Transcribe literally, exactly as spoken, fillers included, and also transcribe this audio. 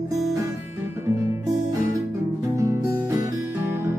(no speech)